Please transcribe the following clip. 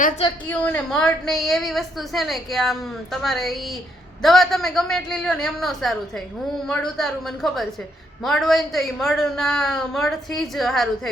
ચક્યું ને મળ ને ઈ એવી વસ્તુ છે ને કે આમ તમારે ઈ દવા તમે ગમે એટલી લ્યો ને એમ ન સારું થાય. હું મળ ઉતારું, મને ખબર છે, મળ હોય ને તો એ મળથી જ સારું થાય.